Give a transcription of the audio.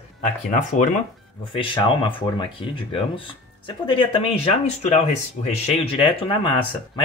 Aqui na forma, vou fechar uma forma aqui, digamos. Você poderia também já misturar o recheio direto na massa, mas